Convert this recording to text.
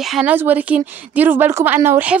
الامتحانات، ولكن ديروا في بالكم انه الحفظ.